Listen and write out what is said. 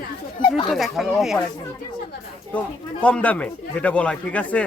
দ্রুত দেখান ভাইয়া। তো কম দামে যেটা বলা হয়, ঠিক আছে।